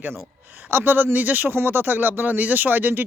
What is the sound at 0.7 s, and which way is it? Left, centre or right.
Speech, right.